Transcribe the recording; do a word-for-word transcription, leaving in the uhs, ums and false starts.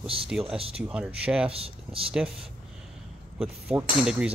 With steel S two hundred shafts and stiff, with fourteen degrees.